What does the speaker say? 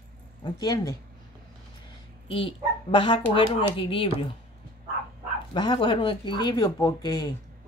¿Entiendes? Y vas a coger un equilibrio. Vas a coger un equilibrio porque